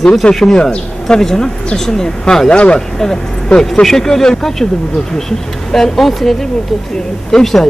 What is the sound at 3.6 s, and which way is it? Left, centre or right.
Speech, centre.